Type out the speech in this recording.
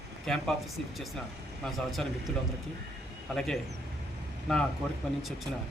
Camp ఆఫీస్ని ఇచ్చేసిన నా సహచర మిత్రులందరికీ, అలాగే నా కోరిక మన్నించి వచ్చిన.